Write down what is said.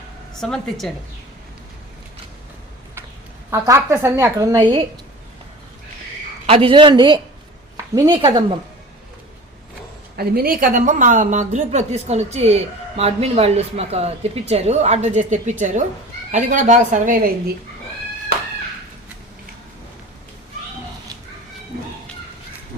సుమంత్ ఇచ్చాడు. ఆ కాక్టస్ అన్నీ అక్కడ ఉన్నాయి. అది చూడండి, మినీ కదంబం. అది మినీ కదంబం మా గ్రూప్లో తీసుకొని వచ్చి మా అడ్మిన్ వాళ్ళు మాకు తెప్పించారు, ఆర్డర్ చేసి తెప్పించారు. అది కూడా బాగా సర్వైవ్ అయింది.